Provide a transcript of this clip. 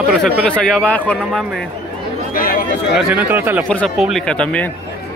Pero si el pedo es allá abajo, no mames. A ver si no entra ahorita la fuerza pública también.